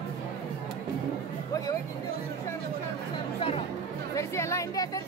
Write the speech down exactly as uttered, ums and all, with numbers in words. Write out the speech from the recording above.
ಹೋಗಿ ಹೋಗಿ ಹಿಂದೆ ಹೋಗಿ, ಹುಷಾರು ಹುಷಾರು ಹುಷಾರು ಹುಷಾರು. ಸರಿಸಿ ಎಲ್ಲ ಹಿಂದೆ.